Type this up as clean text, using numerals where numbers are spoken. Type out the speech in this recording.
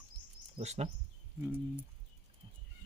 बस ना.